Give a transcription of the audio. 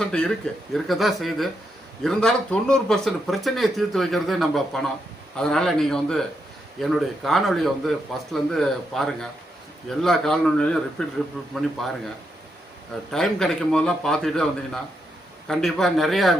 இருக்குது, இருக்க தான் செய்யுது. இருந்தாலும் 90% பிரச்சனையை தீர்த்து வைக்கிறது நம்ம பணம். அதனால் நீங்கள் வந்து என்னுடைய காணொலியை வந்து ஃபஸ்ட்லேருந்து பாருங்கள். எல்லா காணொலியையும் ரிப்பீட் ரிப்பீட் பண்ணி பாருங்கள். டைம் கிடைக்கும் போதெல்லாம் பார்த்துக்கிட்டே வந்தீங்கன்னா கண்டிப்பாக நிறையா.